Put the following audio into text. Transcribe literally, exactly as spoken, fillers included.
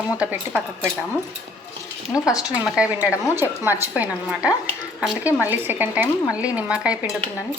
మూత పెట్టి పక్కకు పెడదాము. నేను ఫస్ట్ నిమ్మకాయ పిండడము చెప్ మర్చిపోయాను అనమాట. అందుకే మళ్ళీ సెకండ్ టైం మళ్ళీ నిమ్మకాయ పిండుతున్నాను.